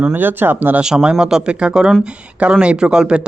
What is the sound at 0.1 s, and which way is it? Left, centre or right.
Speech, right.